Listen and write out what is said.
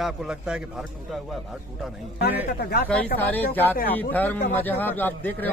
आपको लगता है कि भारत टूटा हुआ है, भारत टूटा नहीं। कई सारे जाति, धर्म, मजहब आप देख रहे।